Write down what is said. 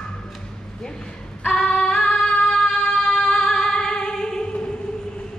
Yeah. I.